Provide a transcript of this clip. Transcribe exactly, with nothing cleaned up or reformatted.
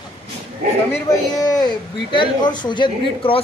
समीर भाई, ये बीटल और सोजत ब्रीड क्रॉस।